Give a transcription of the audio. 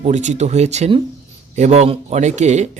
পরিচিত হয়েছেন এবং অনেকে।